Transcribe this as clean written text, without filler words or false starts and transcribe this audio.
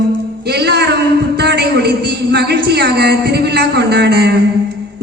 எல்லாரும் புத்தாடை உடுத்தி மகிழ்ச்சியாக திருவிழா கொண்டாட.